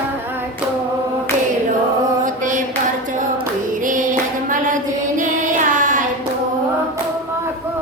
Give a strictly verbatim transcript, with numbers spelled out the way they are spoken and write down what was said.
આપ્યો. પેલો તે પરચો પીરે અજમલજીને આપ્યો. કુમકુમ.